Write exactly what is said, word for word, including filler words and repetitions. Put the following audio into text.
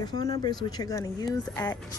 Your phone number is what you're gonna use at